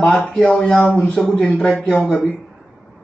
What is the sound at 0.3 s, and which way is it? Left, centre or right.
Speech, centre.